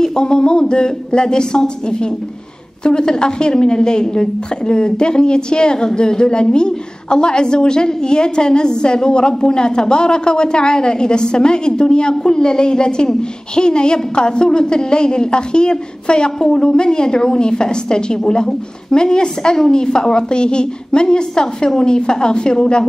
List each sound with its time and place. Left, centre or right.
0.0 s a woman's voice: left